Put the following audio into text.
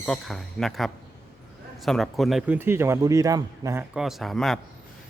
ก็ขายนะครับ สำหรับคนในพื้นที่จังหวัดบุรีรัมย์นะฮะก็สามารถ